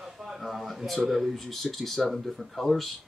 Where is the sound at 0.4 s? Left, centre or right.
Centre.